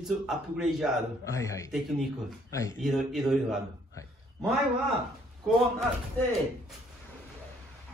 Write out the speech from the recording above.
アップグレードある。テクニック、いろいろある。前はこうなって。